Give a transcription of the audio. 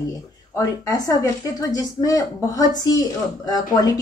और ऐसा व्यक्तित्व जिसमें बहुत सी क्वालिटी।